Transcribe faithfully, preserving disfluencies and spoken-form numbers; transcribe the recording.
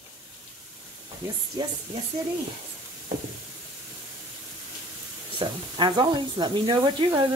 Yes, yes, yes it is. So, as always, let me know what you guys